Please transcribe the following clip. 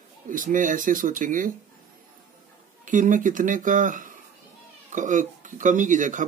इसमें ऐसे सोचेंगे कि इनमें कितने का कमी की जाए।